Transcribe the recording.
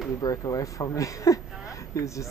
He broke away from me. He was just